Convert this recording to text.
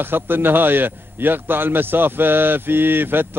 خط النهاية، يقطع المسافة في فترة.